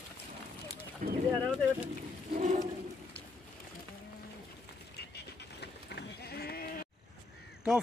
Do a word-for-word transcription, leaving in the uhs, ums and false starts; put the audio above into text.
तो।